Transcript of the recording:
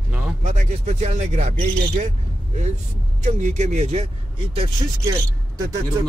No. Ma takie specjalne grabie i jedzie, z ciągnikiem jedzie i te wszystkie, te